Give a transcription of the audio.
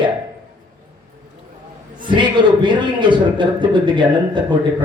ಶ್ರೀ ಗುರು ಬೀರಲಿಂಗೇಶ್ವರ ಕರ್ತೃಗದ್ದಿಗೆ ಅನಂತ ಕೋಟಿ.